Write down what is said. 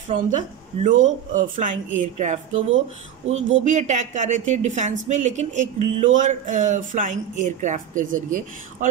From the low flying aircraft. तो वो भी अटैक कर रहे थे डिफेंस में, लेकिन एक lower flying aircraft के ज़रिए। और।